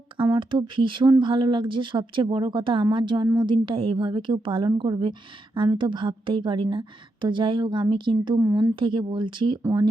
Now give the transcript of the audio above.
আমার তো ভীষণ ভালো লাগছে। সবচেয়ে বড় কথা, আমার জন্মদিনটা এভাবে কেউ পালন করবে আমি তো ভাবতেই পারি না। তো যাই হোক, আমি কিন্তু মন থেকে বলছি অনেক।